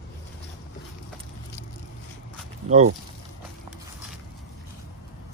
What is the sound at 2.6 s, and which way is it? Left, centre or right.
Speech, right.